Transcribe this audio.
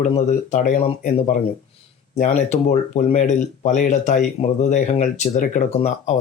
വിടുന്നത് തടയണം എന്ന് പറഞ്ഞു. ഞാൻ എത്തുമ്പോൾ പുൽമേടിൽ പലയിടത്തായി മൃതദേഹങ്ങൾ ചിതറിക്കിടക്കുന്ന.